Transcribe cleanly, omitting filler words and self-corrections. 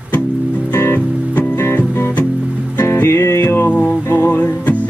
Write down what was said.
Hear your voice.